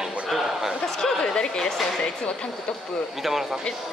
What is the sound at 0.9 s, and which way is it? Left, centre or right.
Speech, left.